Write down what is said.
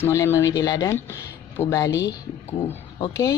Moulen mwen mete ladan pou ba li gou, ok.